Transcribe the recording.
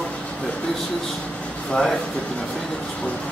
Επίσης θα έχει και την ευθύνη της.